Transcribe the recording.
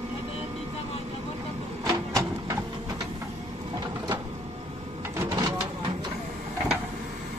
(no speech)